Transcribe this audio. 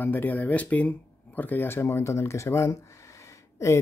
Lavandería de Bespin, porque ya es el momento en el que se van.